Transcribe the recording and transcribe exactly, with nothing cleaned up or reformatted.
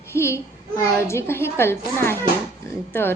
ही जी काही कल्पना आहे तर.